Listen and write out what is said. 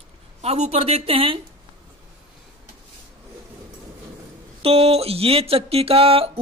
अब ऊपर देखते हैं तो ये चक्की का।